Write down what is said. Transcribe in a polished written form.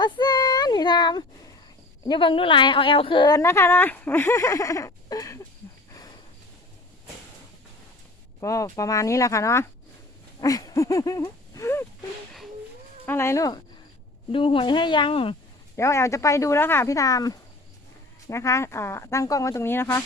แซนพี่ทาม อย่าเบิ่งดูหลายเอาแอลเคินนะคะนะ ก็ประมาณนี้แหละค่ะเนาะ อะไรลูก ดูหวยให้ยัง เดี๋ยวแอลจะไปดูแล้วค่ะพี่ทาม นะคะตั้งกล้องไว้ตรงนี้นะคะ